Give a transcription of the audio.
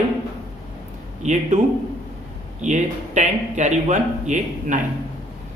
ये 2, ये 10, कैरी 1, ये 9।